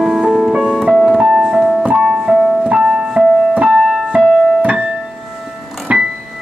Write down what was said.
(no speech)